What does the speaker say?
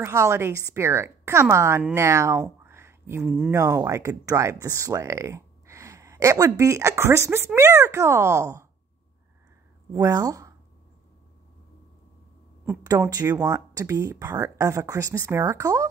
Holiday spirit. Come on now. You know I could drive the sleigh. It would be a Christmas miracle. Well, don't you want to be part of a Christmas miracle?